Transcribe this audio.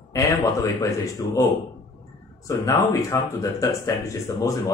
And water vapor is H2O. So now we come to the third step, which is the most important.